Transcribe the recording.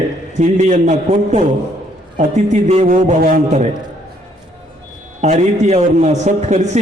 ತಿಂಡಿಯನ್ನು ಕೊಟ್ಟು ಅತಿಥಿ ದೇವೋ ಭವ ಅಂತಾರೆ. ಆ ರೀತಿ ಅವ್ರನ್ನ ಸತ್ಕರಿಸಿ.